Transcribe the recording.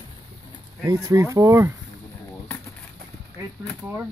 834. 834.